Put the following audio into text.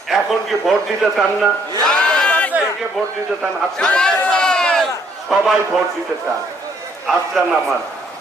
এখন কি ভোট দিতে চান না? কে কে ভোট দিতে চান? হাত তুলেন। সবাই ভোট দিতে চান, হাতটা নামান।